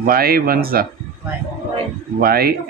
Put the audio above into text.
Y ones are Y.